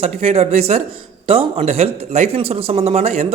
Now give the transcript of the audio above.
Certified advisor. Term and health life insurance சம்மந்தமான எந்த